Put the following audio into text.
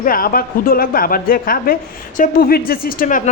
আবার ক্ষুদো লাগবে, আবার যে খাবে, সে বুফির যে সিস্টেমে আপনার।